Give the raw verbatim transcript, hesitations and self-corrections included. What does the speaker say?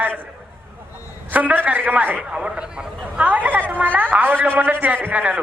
सुंदर कार्यक्रम आहे. आवडलं तुम्हाला? आवडलं का तुम्हाला? आवडलं म्हणूनच या ठिकाणी आलो.